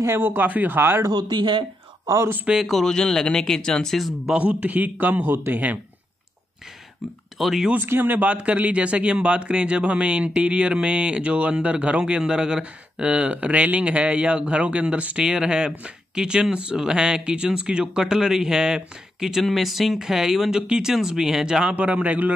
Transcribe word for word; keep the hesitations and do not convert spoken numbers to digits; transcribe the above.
है वो काफ़ी हार्ड होती है और उस पर कोरोजन लगने के चांसेस बहुत ही कम होते हैं। और यूज़ की हमने बात कर ली, जैसा कि हम बात करें जब हमें इंटीरियर में जो अंदर घरों के अंदर अगर रेलिंग है या घरों के अंदर स्टेयर है, किचन्स हैं, किचन्स की जो कटलरी है, किचन में सिंक है, इवन जो किचन्स भी हैं जहां पर हम रेगुलर।